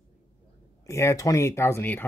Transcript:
Yeah, 28,800.